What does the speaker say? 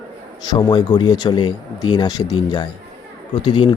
সময় গড়িয়ে চলে, দিন আসে দিন যায়। প্রতিদিন।